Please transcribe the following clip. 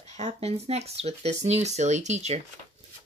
Happens next with this new silly teacher.